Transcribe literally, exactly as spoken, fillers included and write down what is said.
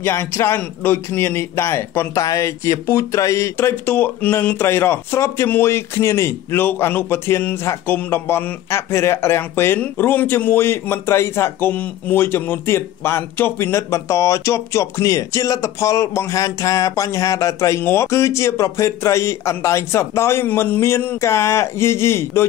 យ៉ាងច្រើនដូចគ្នានេះដែរ ប៉ុន្តែជាពូជត្រីត្រីផ្ទក់និងត្រីរ៉ស់។ ស្របជាមួយគ្នានេះ លោកអនុប្រធានសហគមន៍តំបន់អភិរក្សរាំងពេន រួមជាមួយមន្ត្រីសហគមន៍មួយចំនួនទៀត បានចុះពិនិត្យបន្តជាប់ជាប់គ្នា ជាលទ្ធផលបង្ហាញថាបញ្ហាដែលត្រីងាប់គឺជាប្រភេទត្រីអណ្ដែងសុទ្ធ ដោយមិនមានការយាយីដូច